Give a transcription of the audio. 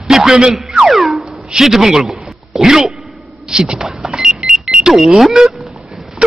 삐삐 오면 시티폰 걸고 015 시티폰. 또 오면?